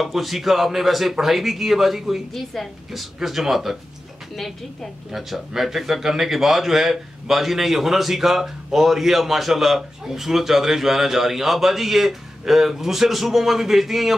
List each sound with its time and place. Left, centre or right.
0.0 s speech: centre
5.1 s a man's voice: centre